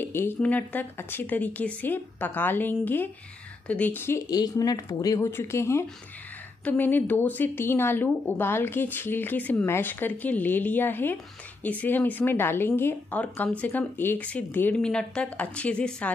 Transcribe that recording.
1 minute तक अच्छी तरीके से पका लेंगे। तो देखिए 1 मिनट पूरे हो चुके हैं। तो मैंने 2 से 3 आलू उबाल के छील के इसे मैश करके ले लिया है। इसे हम इसमें डालेंगे और कम से कम 1 से 1.5 मिनट तक अच्छे से सारे।